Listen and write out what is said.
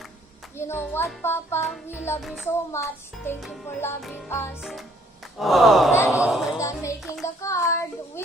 You know what, Papa? We love you so much. Thank you for loving us. Aww. We're done making the card. We